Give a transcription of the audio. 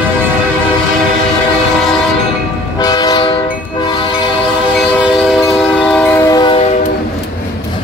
(no speech)